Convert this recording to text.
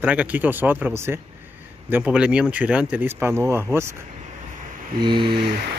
Traga aqui que eu solto pra você. Deu um probleminha no tirante ali, espanou a rosca. E